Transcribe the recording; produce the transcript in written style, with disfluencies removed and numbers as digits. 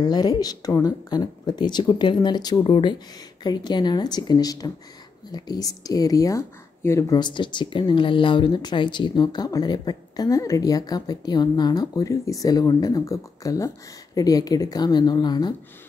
വളരെ ഇഷ്ടമാണ്. കാരണം പ്രത്യേകിച്ച് കുട്ടികൾക്ക് നല്ല ചൂടോടെ കഴിക്കാനാണ് ചിക്കൻ ഇഷ്ടം. നല്ല ടേസ്റ്റേറിയ ഈ ഒരു ബ്രോസ്റ്റഡ് ചിക്കൻ നിങ്ങളെല്ലാവരും ഒന്ന് ട്രൈ ചെയ്ത് നോക്കാം. വളരെ പെട്ടെന്ന് റെഡിയാക്കാൻ പറ്റിയ ഒന്നാണ്. ഒരു വിസിൽ കൊണ്ട് നമുക്ക് കുക്കറിൽ റെഡിയാക്കി എടുക്കാം എന്നുള്ളതാണ്.